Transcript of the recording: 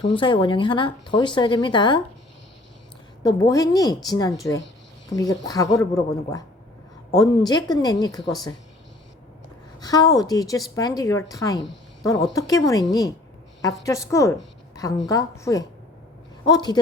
동사의 원형이 하나 더 있어야 됩니다. 너 뭐 했니? 지난주에. 그럼 이게 과거를 물어보는 거야. 언제 끝냈니, 그것을? How did you spend your time? 넌 어떻게 보냈니? After school. 방과 후에. Did.